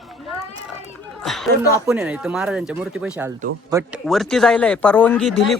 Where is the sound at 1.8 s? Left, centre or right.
Centre.